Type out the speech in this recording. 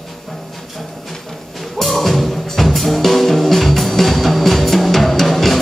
(no speech)